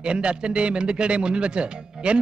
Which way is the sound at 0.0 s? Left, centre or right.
Right.